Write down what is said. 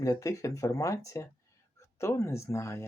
Для тих інформація, хто не знає.